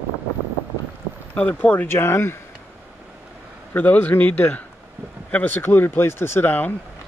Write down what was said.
Another porta-john for those who need to have a secluded place to sit down.